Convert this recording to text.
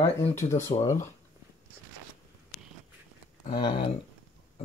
Right into the soil, and